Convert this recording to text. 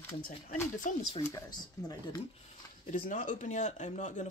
Been saying, I need to film this for you guys, and then I didn't. It is not open yet. I'm not going to